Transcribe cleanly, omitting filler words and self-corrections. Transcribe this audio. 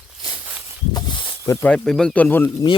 เปิดไป ไปเบิ่งต้นพุ้น มี